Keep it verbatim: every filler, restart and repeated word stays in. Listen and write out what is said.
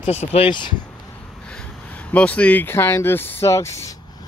Just a place mostly kind of sucks.